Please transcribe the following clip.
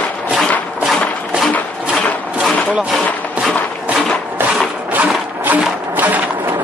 好了。